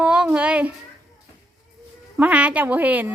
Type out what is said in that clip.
งเฮ้ย มาหาเจ้าบ่เห็น